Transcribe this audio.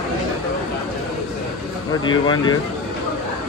What do you want, dear?